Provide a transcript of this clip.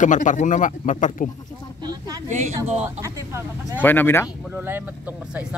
Marparfum nama, marparfum. Jadi anggo Baen nami da. Molo lae ma tong marsahit.